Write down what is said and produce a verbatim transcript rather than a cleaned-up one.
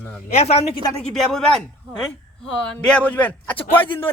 এ আপনি কি তাতে কি বিয়া বইবেন? হ্যাঁ। হ, আমি বিয়া বসবেন। আচ্ছা, কয়দিন ধরে?